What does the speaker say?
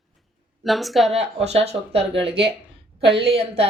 ನಮಸ್ಕಾರ ಹೊಸ ಶೋಕ್ತರ್ಗಳಿಗೆ. ಕಳ್ಳಿ ಅಂತ.